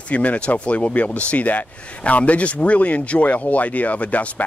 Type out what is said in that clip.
Few minutes, hopefully we'll be able to see that. They just really enjoy a whole idea of a dust bag.